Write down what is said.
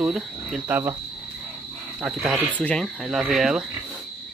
Toda, que ele tava... Aqui tava tudo sujo ainda, aí lavei ela.